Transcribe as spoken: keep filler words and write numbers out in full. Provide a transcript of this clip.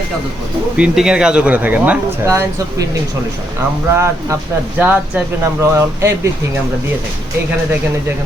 কাজও করি। প্রিন্টিং এর কাজও করে থাকেন না? আচ্ছা। Kinds of printing solution আমরা আপনার যা চাইবেন আমরা এভরিথিং আমরা দিয়ে থাকি। এইখানে দেখেন, এই যে এখানে।